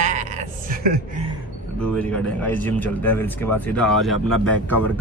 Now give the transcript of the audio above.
2 बजे खड़े हैं गाइस, जिम चलते हैं फिर इसके बाद सीधा। आज अपना बैक का वर्क।